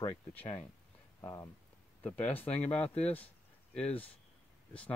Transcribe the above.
Break the chain. The best thing about this is it's not.